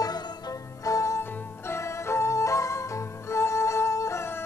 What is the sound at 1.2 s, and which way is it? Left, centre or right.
Music, left.